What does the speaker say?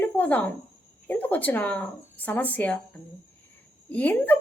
వెళ్ళిపోదాం, ఎందుకు వచ్చిన సమస్య అని. ఎందుకు?